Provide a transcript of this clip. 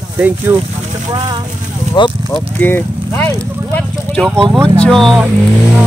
Thank you. Up, okay. Choco mucho.